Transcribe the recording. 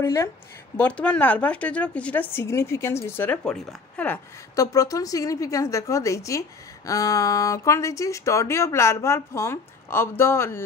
ପଢ଼ିଲେ। ବର୍ତ୍ତମାନ ଲାର୍ଭା ଷ୍ଟେଜ୍ର କିଛିଟା ସିଗ୍ନିଫିକାନ୍ସ ବିଷୟରେ ପଢ଼ିବା, ହେଲା। ତ ପ୍ରଥମ ସିଗ୍ନିଫିକାନ୍ସ ଦେଖ ଦେଇଛି, କ'ଣ ଦେଇଛି? Study of larval form of the